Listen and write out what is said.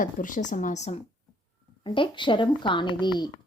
తత్పురుష సమాసం అంటే క్షరం కానిది.